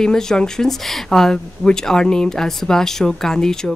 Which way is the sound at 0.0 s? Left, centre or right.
Centre.